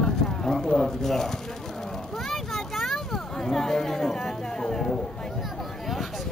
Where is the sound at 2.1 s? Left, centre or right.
Centre.